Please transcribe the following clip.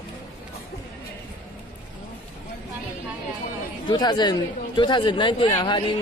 2019 ah khanin.